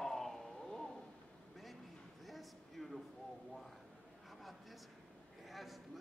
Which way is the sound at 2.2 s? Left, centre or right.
Centre.